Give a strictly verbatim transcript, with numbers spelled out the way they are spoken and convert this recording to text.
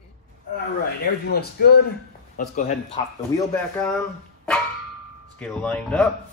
All right, everything looks good. Let's go ahead and pop the wheel back on. Let's get it lined up.